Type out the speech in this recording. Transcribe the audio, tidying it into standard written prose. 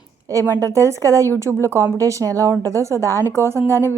ఏమంటారు తెలుసు కదా యూట్యూబ్లో కాంపిటీషన్ ఎలా ఉంటుందో. సో దానికోసంగానే.